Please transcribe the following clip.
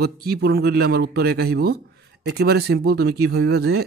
কি পূৰণ কৰিলে আমাৰ উত্তৰ 1 আহিব? একেবাৰে চিম্পল। তুমি কি ভাবিবা যে